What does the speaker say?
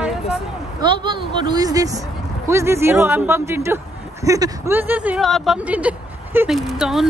Oh my God, who is this? Who is this hero I bumped into? Who is this hero I bumped into? McDonald's.